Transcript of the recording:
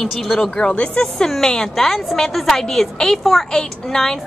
Little girl. This is Samantha, and Samantha's ID is A4894.